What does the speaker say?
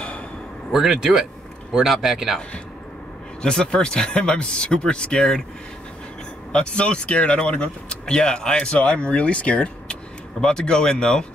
We're going to do it. We're not backing out. This is the first time I'm super scared. I'm so scared. I don't want to go through. I'm really scared. We're about to go in though.